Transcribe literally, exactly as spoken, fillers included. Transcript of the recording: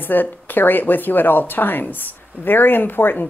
It, carry it with you at all times. Very important.